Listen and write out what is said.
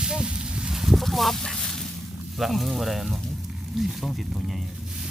กบหมอบ ละมือบ่ได้อันบ่ สิส่งสิตัวใหญ่